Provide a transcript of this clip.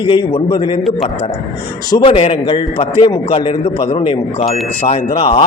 9லேருந்து 10:30. சுப நேரங்கள் 10:45லேருந்து 11:45, சாயந்தரம்.